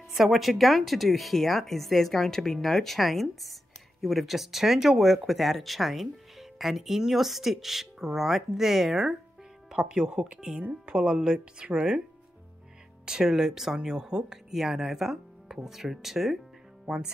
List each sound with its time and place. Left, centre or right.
0.1 s speech: centre
13.0 s speech: centre